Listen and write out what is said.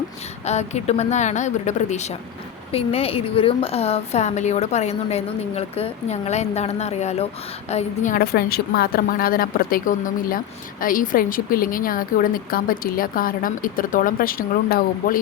കിട്ടുമെന്നാണ് ഇവരുടെ പ്രതീക്ഷ. പിന്നെ ഇരുവരും ഫാമിലിയോട് പറയുന്നുണ്ടായിരുന്നു, നിങ്ങൾക്ക് ഞങ്ങളെ എന്താണെന്ന് അറിയാലോ, ഇത് ഞങ്ങളുടെ ഫ്രണ്ട്ഷിപ്പ് മാത്രമാണ്, അതിനപ്പുറത്തേക്കൊന്നുമില്ല. ഈ ഫ്രണ്ട്ഷിപ്പ് ഇല്ലെങ്കിൽ ഞങ്ങൾക്ക് ഇവിടെ നിൽക്കാൻ പറ്റില്ല. കാരണം ഇത്രത്തോളം പ്രശ്നങ്ങളുണ്ടാകുമ്പോൾ.